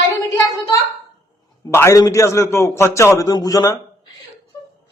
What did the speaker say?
বাইরে মিটিয়ে আসবে তো। বাইরে মিটিয়ে আসলে তো খরচা হবে, তুমি বুঝো না।